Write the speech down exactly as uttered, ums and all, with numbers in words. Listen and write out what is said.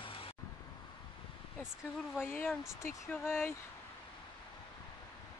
Est-ce que vous le voyez, un petit écureuil?